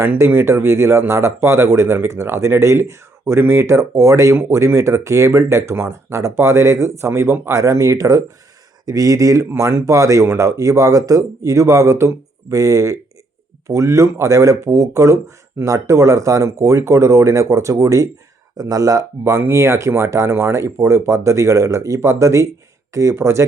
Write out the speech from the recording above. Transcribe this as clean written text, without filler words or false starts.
2 metre വീതിയിലുള്ള നടപ്പാത കൂടി നിർമ്മിക്കുന്നുണ്ട്. അതിനിടയിൽ 1 മീറ്റർ ഓടയും 1 മീറ്റർ കേബിൾ ഡക്റ്റുമാണ്. നടപ്പാതയിലേക്ക് സമീപം 1/2 മീറ്റർ വീതിയിൽ മൺപാതയും ഉണ്ടാകും. ഈ ഭാഗത്ത് ഇരുഭാഗത്തും പുല്ലും അതേപോലെ പൂക്കളും നട്ടു വളർത്താനും കോഴിക്കോട് റോഡിനെ കുറച്ചുകൂടി നല്ല ഭംഗിയാക്കി മാറ്റാനുമാണ് ഇപ്പോൾ പദ്ധതികളുള്ളത്. ഈ പദ്ധതിക്ക് പ്രൊജക്ട്.